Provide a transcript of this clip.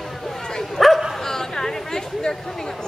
They're coming up.